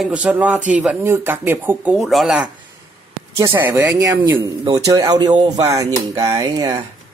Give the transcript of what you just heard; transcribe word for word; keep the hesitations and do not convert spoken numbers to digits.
Của Sơn Loa thì vẫn như các điệp khúc cũ, đó là chia sẻ với anh em những đồ chơi audio và những cái.